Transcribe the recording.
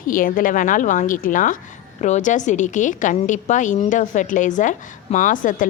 எதில் வேணாலும் வாங்கிக்கலாம். ரோஜா செடிக்கு கண்டிப்பாக இந்த ஃபெர்டிலைசர் மாதத்தில்.